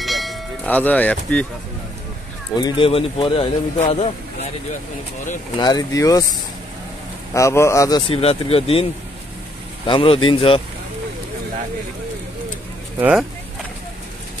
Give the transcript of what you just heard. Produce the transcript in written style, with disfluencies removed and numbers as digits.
आज happy holiday पनि पर्यो हैन मितो? आज नारी दिवस। अब आज शिवरात्रिको दिन राम्रो दिन छ।